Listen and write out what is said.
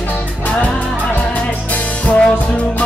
Eyes close to.